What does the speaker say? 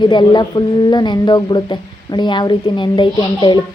ಇದೆಲ್ಲ ಫುಲ್ಲು ನೆಂದೋಗ್ಬಿಡುತ್ತೆ. ನೋಡಿ ಯಾವ ರೀತಿ ನೆಂದೈತೆ ಅಂತೇಳಿ.